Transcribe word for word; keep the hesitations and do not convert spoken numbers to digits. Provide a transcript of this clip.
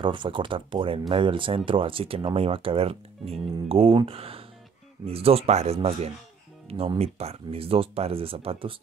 Error fue cortar por en medio del centro, así que no me iba a caber ningún, mis dos pares más bien, no mi par, mis dos pares de zapatos.